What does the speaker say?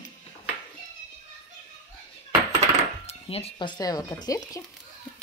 Я тут поставила котлетки.